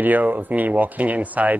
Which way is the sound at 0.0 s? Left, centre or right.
Right.